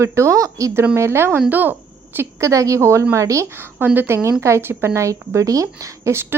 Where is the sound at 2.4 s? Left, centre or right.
Right.